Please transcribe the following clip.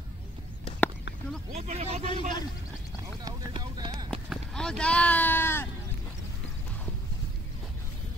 बहुत बढ़िया, बहुत बढ़िया।